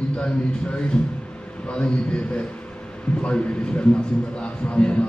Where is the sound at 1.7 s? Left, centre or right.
Left.